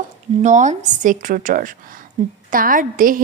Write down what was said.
নন সেক্রেটর। তার দেহে।